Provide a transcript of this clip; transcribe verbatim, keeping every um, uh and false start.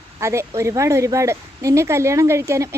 അതെ, ഒരുപാട് ഒരുപാട്. നിന്നെ കല്യാണം കഴിക്കാനും.